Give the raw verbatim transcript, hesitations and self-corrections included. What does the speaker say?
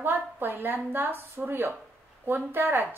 सर्वात पहिल्यांदा सूर्य कोणत्या राज्यात?